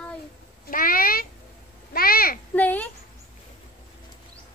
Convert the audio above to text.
ដាដា នេះ។